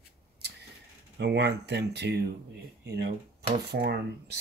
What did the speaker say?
I want them to, you know, perform